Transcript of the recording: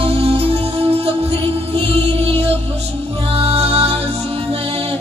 Το κριτήριο πως μοιάζουμε.